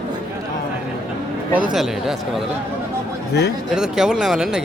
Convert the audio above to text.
কত চাইলেন এটা আজকে বাজারে? জি। এটা তো কেবল নামালেন নাকি?